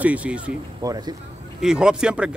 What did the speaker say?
Sí. Pobrecito. Y Job siempre.